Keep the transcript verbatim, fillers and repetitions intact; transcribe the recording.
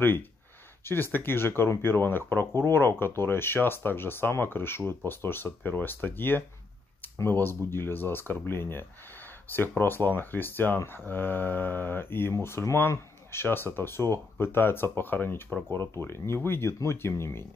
Через таких же коррумпированных прокуроров, которые сейчас так же само крышуют по сто шестьдесят первой статье. Мы возбудили за оскорбление всех православных христиан э, и мусульман. Сейчас это все пытаются похоронить в прокуратуре. Не выйдет, но тем не менее.